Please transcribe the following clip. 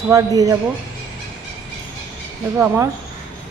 বার দিয়ে যাব। দেখো আমার।